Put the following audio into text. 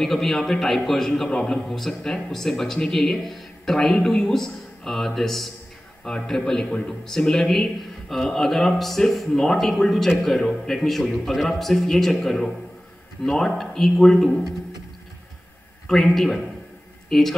कभी यहाँ पे टाइप कोअर्शन का प्रॉब्लम हो सकता है, उससे बचने के लिए try to use this triple equal to. Similarly अगर आप सिर्फ not equal to check कर रहे हो, let me show you, अगर आप सिर्फ ये चेक कर रहे हो not equal to 21, as का।